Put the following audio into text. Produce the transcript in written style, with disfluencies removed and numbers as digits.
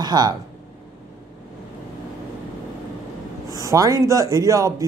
Have. Find the area of the